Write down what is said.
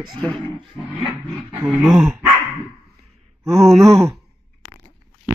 Oh no. Oh no.